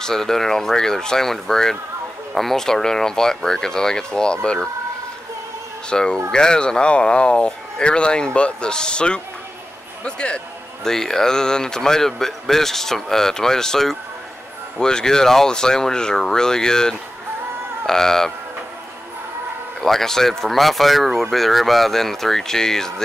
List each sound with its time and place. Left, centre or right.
0.0 s a man's voice: centre
5.9 s a man's voice: centre
19.8 s speech: centre